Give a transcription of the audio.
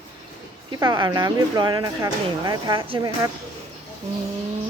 พี่เปาอาบน้ำเรียบร้อยแล้วนะครับนี่ไหว้พระใช่ไหมครับ